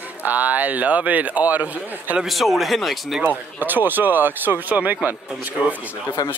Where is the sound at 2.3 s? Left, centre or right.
Centre.